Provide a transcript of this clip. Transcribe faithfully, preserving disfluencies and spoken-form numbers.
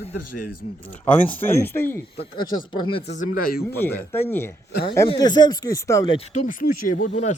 Держи, я візьму друге. А він А він стоїть. Стоїть. Так, а зараз прогнеться земля і впаде. Ні, Та ні. МТЗовський ставлять в тому случаї, от у нас.